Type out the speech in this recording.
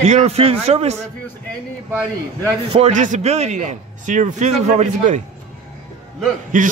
You're going to refuse the service? Refuse anybody. That is for disability then. So you're refusing for my disability. Look. You just